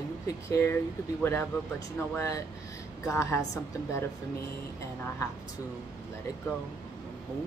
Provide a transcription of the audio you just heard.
You could care, you could be whatever, but you know what? God has something better for me, and I have to let it go, move.